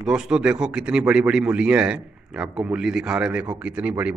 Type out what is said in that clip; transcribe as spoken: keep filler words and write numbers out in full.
दोस्तों देखो कितनी बड़ी बड़ी मूलियाँ हैं, आपको मूली दिखा रहे हैं, देखो कितनी बड़ी।